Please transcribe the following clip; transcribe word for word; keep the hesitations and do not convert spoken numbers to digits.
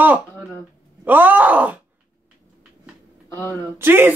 Oh! Oh no. Oh! Oh no. Jesus!